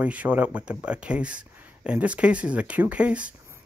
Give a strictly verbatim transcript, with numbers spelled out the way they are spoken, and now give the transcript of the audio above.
Showed up with the, a case, and this case is a Q case.